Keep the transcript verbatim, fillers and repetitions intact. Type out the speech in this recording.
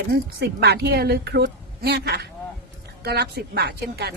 สิบบาทที่ระลึกครุฑเนี่ยค่ะ ก็รับสิบบาทเช่นกัน